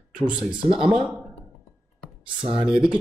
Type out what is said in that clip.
Tur sayısını ama saniyedeki